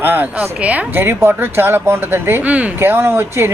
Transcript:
Zari border చాలా బాగుంటుందండి. కేవలం వచ్చి.